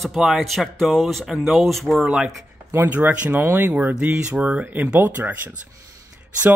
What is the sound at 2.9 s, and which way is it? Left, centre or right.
Speech, centre.